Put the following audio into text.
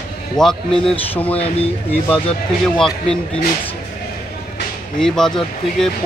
ওয়াকম্যানের সময় আমি এই বাজার থেকে ওয়াকম্যান কিনেছি, এই বাজার থেকে।